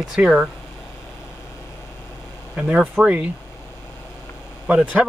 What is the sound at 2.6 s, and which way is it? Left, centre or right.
Speech, centre.